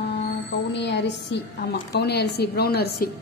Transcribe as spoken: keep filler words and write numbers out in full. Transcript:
கவுனி அரிசி, ஆமாம் கவுனி அரிசி, ப்ரௌன் அரிசி.